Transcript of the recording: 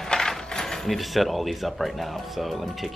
I need to set all these up right now, so let me take